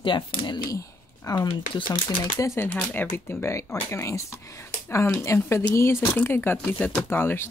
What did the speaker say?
Definitely do something like this and have everything very organized. And for these, I think I got these at the dollar